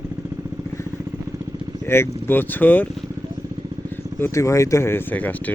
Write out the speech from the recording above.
এক বছর অতিবাহিত হয়েছে গাছটির।